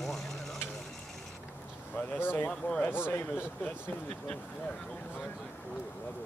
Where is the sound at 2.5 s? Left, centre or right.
Centre.